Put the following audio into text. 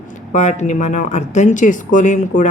వాటిని మనం అర్థం చేసుకోలేము కూడా.